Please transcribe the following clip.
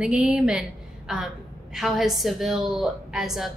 The game, and how has Saville as a